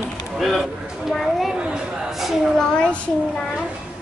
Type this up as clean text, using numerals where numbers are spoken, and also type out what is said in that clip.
มาเล่นชิงร้อยชิงล้าน